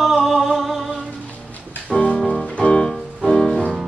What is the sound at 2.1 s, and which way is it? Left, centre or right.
Music, centre.